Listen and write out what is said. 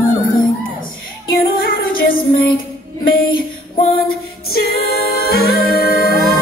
You know how to just make me want to.